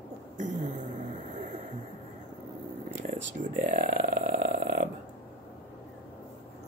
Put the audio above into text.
Let's do a dab.